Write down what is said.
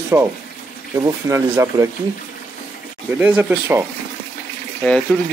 Pessoal, eu vou finalizar por aqui. Beleza, pessoal? É tudo de